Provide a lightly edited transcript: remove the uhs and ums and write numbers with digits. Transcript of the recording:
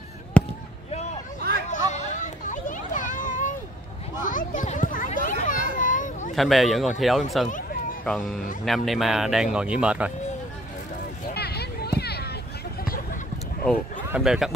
Khánh Bèo vẫn còn thi đấu trong sân, còn Nam Neymar đang ngồi nghỉ mệt rồi. Ồ, Khánh Bèo cắt.